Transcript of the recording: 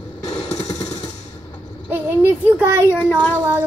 And if you guys are not allowed to